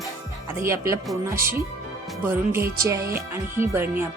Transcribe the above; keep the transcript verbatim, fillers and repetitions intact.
आता ही आपल्याला पूर्ण अशी भरून घ्यायची आहे आणि ही बरणी.